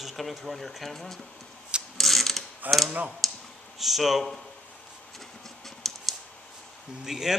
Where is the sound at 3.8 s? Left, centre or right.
Centre.